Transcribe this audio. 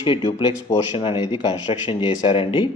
Duplex portion అనేది construction చేశారండి.